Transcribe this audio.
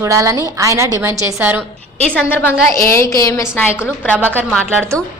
చూడాలని ఆయన డిమాండ్ చేశారు. ఈ సందర్భంగా ఏఐకేఎంఎస్ నాయకులు ప్రభాకర్ మాట్లాడుతూ.